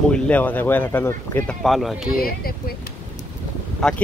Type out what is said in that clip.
Muy lejos se fue saltando poquitos palos aquí. Aquí.